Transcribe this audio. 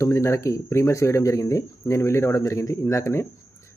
9:30కి premieres వేయడం జరిగింది. నేను వెళ్ళి రావడం జరిగింది ఇందాకనే.